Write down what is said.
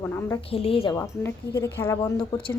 না, আমরা খেলেই যাবো। আপনারা কী করে খেলা বন্ধ করছেন?